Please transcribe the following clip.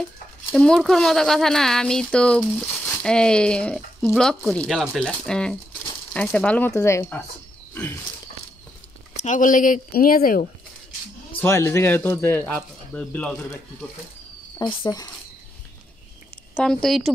মূর্খর মতো কথা না, আমি তো এই ব্লগ করি। গেলাম তাহলে। হ্যাঁ আচ্ছা, ভালো মতো যাইও। আচ্ছা। আগর লেগে নিয়ে যাইও। সোহেল জায়গায় তো যে ব্লাউজের ব্যাগ কি করতে। আচ্ছা, তো আমি তো একটু।